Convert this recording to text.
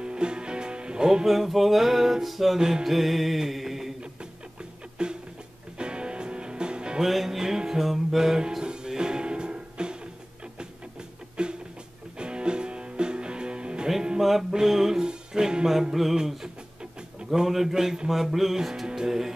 Hoping for that sunny day when you come back to me. Drink my blues, drink my blues. I'm gonna drink my blues today.